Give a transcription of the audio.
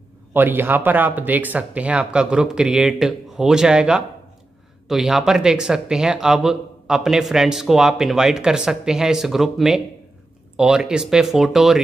और यहाँ पर आप देख सकते हैं आपका ग्रुप क्रिएट हो जाएगा। तो यहाँ पर देख सकते हैं अब अपने फ्रेंड्स को आप इनवाइट कर सकते हैं इस ग्रुप में और इस पे फ़ोटो।